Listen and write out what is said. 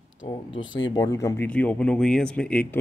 तो दोस्तों ये bottle completely open हो गई है। इसमें एक तो